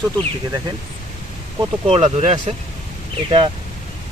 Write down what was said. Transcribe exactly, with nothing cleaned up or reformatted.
চতুর্দিকে দেখেন কত করলা ধরে আছে। এটা।